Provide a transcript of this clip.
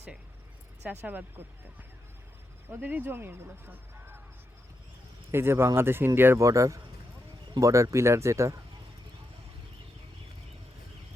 চাষাবাদ করতে, ওদেরই জমি এগুলো সব। এই যে বাংলাদেশ ইন্ডিয়ার বর্ডার পিলার যেটা।